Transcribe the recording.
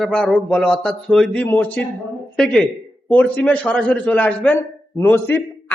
Road বলে, অর্থাৎ Saudi মসজিদ থেকে পশ্চিমে সরাসরি চলে আসবেন নসিব।